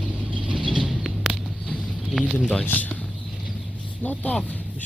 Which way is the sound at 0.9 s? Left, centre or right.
Centre.